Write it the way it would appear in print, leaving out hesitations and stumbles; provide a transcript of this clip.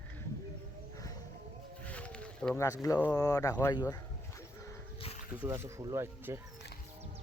এবং গাছগুলো ডাহো আইয়র, কিছু গাছে ফুলও আসছে।